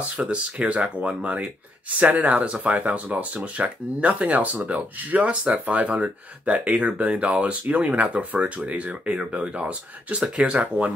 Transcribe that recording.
For this CARES Act 1 money, send it out as a $5,000 stimulus check. Nothing else in the bill. Just that 500, that $800 billion. You don't even have to refer to it, $800 billion. Just the CARES Act 1.